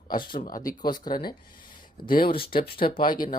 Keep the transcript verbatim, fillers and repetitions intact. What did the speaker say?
ಅಷ್ಟು ಅದಕ್ಕೋಸ್ಕರನೇ ದೇವರು ಸ್ಟೆಪ್ ಸ್ಟೆಪ್ ಆಗಿ.